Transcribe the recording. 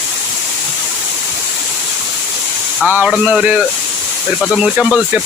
അവിടെ നിന്ന് ഒരു 100-150 സ്റ്റെപ്പ്.